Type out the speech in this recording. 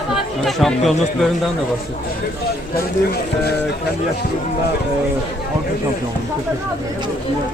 Şampiyonluklarından da bahsettim. Kendi yaş grubunda Avrupa şampiyonu oldum. 40 yaşında.